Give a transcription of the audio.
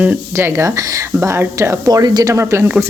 জায়গা, বাট পরে যেটা আমরা প্ল্যান করছি।